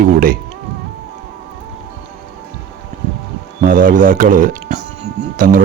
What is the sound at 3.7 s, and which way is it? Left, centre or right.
Speech, right.